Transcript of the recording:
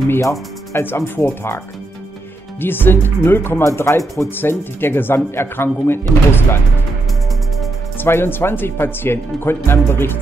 Mehr als am Vortag. Dies sind 0,3% der Gesamterkrankungen in Russland. 22 Patienten konnten am Bericht.